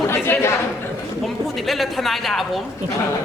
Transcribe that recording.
ติดเล่นนะผมพูดติดเล่นแล้วทนายด่าผม